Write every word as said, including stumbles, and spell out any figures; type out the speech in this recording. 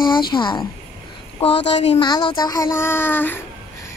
車場，過對面馬路就係啦。